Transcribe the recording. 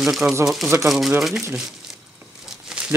Заказывал для родителей.